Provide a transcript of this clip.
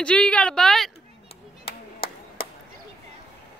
You got a butt?